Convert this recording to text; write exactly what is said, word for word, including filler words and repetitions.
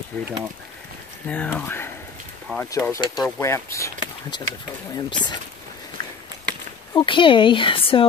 We don't. No. Ponchos are for wimps. Ponchos are for wimps. Okay, so.